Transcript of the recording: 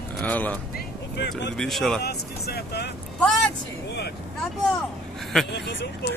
Olha lá. O motor do bicho, olha lá. Se quiser, tá? Pode? Pode. Tá bom. Vou fazer um pão.